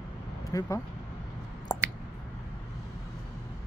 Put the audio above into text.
해봐.